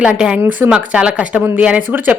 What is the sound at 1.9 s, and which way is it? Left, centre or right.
Speech, right.